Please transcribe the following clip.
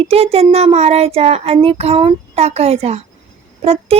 तिथे त्यांना मारायचा आणि खाऊन टाकायचा. प्रत्येक.